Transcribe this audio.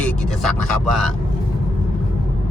กิตติศักดิ์นะครับว่า